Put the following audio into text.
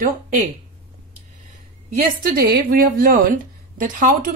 A. Yesterday we have learned that how to